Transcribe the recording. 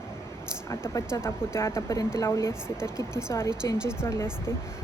आता पश्चाताप होतो, आतापर्यंत लावली असते तर किती सारे चेंजेस झाले असते.